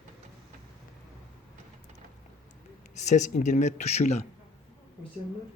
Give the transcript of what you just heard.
Ses indirme tuşuyla.